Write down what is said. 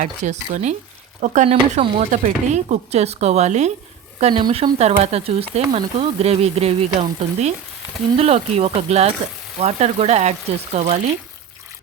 Add చేసుకొని ఒక నిమిషం మూత పెట్టి కుక్ చేసుకోవాలి. ఒక నిమిషం తర్వాత చూస్తే మనకు గ్రేవీ గ్రేవీగా ఉంటుంది. ఇందులోకి ఒక గ్లాస్ వాటర్ కూడా యాడ్ చేసుకోవాలి.